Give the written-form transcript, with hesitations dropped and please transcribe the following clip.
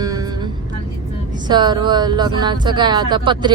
हल्दीचं. सर्व लग्नाचं काय आता पत्रिका.